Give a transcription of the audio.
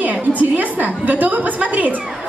Интересно? Готовы посмотреть?